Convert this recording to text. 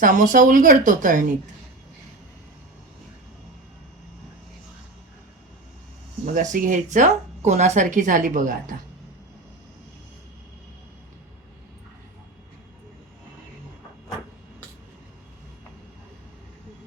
सामोसा उलगडतो तळणीत. मग अशी घ्यायचं, कोणासारखी झाली बघा आता.